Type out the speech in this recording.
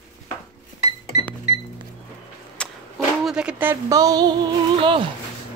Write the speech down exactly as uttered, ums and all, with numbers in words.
Ooh, look at that bowl.